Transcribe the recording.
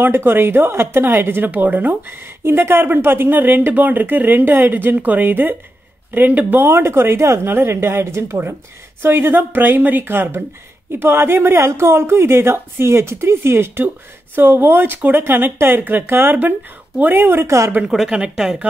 Bond குறையுதோ அத்தனை ஹைட்ரஜனை போடணும். இந்த கார்பன் பார்த்தீங்கன்னா 2 பாண்ட் இருக்குது, 2 ஹைட்ரஜன் குறையுது, 2 பாண்டு குறையுது, அதனால 2 ஹைட்ரஜன் போடுறேன். ஸோ இதுதான் பிரைமரி கார்பன். இப்போ அதே மாதிரி ஆல்கஹாலுக்கும் இதே தான், CH3 CH2. So OH கூட கனெக்ட் ஆயிருக்கிற கார்பன் ஒரே ஒரு கார்பன் கூட கனெக்ட் ஆயிருக்கு.